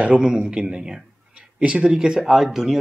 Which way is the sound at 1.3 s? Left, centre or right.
Right.